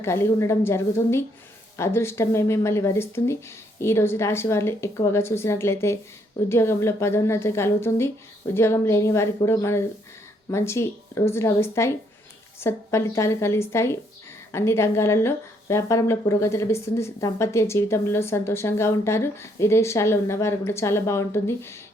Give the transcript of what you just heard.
కలిగి ఉండడం జరుగుతుంది. అదృష్టమే మిమ్మల్ని వరిస్తుంది. ఈరోజు రాశి వాళ్ళు ఎక్కువగా చూసినట్లయితే ఉద్యోగంలో పదోన్నతి కలుగుతుంది. ఉద్యోగం లేని వారికి కూడా మన మంచి రోజు లభిస్తాయి. సత్ఫలితాలు కలిగిస్తాయి. అన్ని రంగాలలో వ్యాపారంలో పురోగతి లభిస్తుంది. దాంపత్య జీవితంలో సంతోషంగా ఉంటారు. విదేశాల్లో ఉన్నవారు కూడా చాలా బాగుంటుంది.